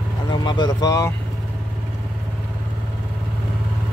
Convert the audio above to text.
I know my better fall.